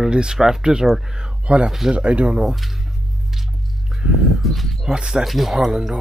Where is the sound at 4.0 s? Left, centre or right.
Right.